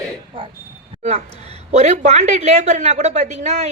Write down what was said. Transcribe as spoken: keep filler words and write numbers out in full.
ஒரு பாண்டட் லேபர்னா கூட பார்த்தீங்கன்னா.